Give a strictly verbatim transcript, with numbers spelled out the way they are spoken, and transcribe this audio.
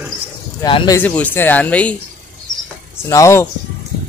रेहान भाई से पूछते हैं, रेहान भाई सुनाओ।